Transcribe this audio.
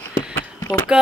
Woke